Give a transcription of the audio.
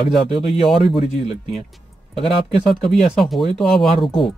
जाते हो तो ये और भी बुरी चीज़ लगती है। अगर आपके साथ कभी ऐसा होए तो आप वहाँ रुको।